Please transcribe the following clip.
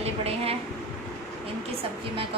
पड़े हैं, इनकी सब्जी मैं।